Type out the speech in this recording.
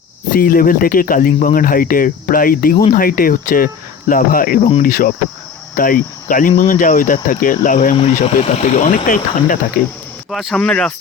Sea level থেকে কালিম্পংয়ের হাইটের প্রায় দ্বিগুণ হাইটে হচ্ছে লাভা এবং রিশপ। তাই কালিম্পংয়ের যা ওয়েদার থাকে, লাভা এবং রিশপে তার থেকে অনেকটাই ঠান্ডা থাকে। বা সামনের রাস্তা।